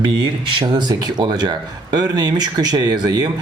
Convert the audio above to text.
Bir şahıs eki olacak. Örneğimi şu köşeye yazayım.